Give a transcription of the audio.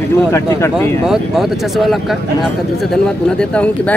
करती हैं। बहुत बहुत अच्छा सवाल आपका, मैं आपका दिल से धन्यवाद पुनः देता हूँ कि।